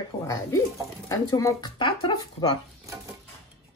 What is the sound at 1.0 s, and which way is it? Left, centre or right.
Speech, centre.